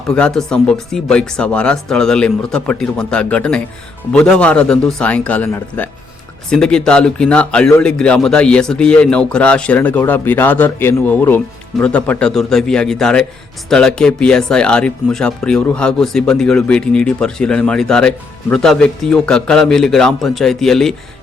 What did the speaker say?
ಅಪಘಾತ ಸಂಭವಿಸಿ ಬೈಕ್ ಸವಾರ ಸ್ಥಳದಲ್ಲೇ ಮೃತಪಟ್ಟಿರುವಂತಹ ಘಟನೆ ಬುಧವಾರದಂದು ಸಾಯಂಕಾಲ ನಡೆದಿದೆ. ಸಿಂದಗಿ ತಾಲೂಕಿನ ಅಳ್ಳೊಳ್ಳಿ ಗ್ರಾಮದ ಎಸ್ಡಿಎ ನೌಕರ ಶರಣಗೌಡ ಬಿರಾದರ್ ಎನ್ನುವವರು ಮೃತಪಟ್ಟ ದುರ್ದೈವಿಯಾಗಿದ್ದಾರೆ. ಸ್ಥಳಕ್ಕೆ ಪಿಎಸ್ಐ ಆರಿಫ್ ಮುಷಾಪುರಿಯವರು ಹಾಗೂ ಸಿಬ್ಬಂದಿಗಳು ಭೇಟಿ ನೀಡಿ ಪರಿಶೀಲನೆ ಮಾಡಿದ್ದಾರೆ. ಮೃತ ವ್ಯಕ್ತಿಯು ಕಕ್ಕಳಮೇಲಿ ಗ್ರಾಮ ಪಂಚಾಯಿತಿಯಲ್ಲಿ